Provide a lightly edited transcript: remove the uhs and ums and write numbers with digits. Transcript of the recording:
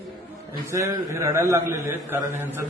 यांचे हे रडायला लागलेले आहेत, कारण ह्यांचा.